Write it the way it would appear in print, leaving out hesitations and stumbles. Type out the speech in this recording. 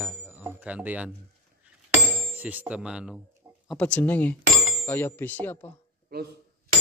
Oh, gantian sistem anu. Apa jenenge? Kaya bis apa? Plus.